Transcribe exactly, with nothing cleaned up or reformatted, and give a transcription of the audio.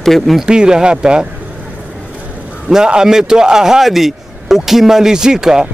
Mpira hapa, na ametoa ahadi ukimalizika.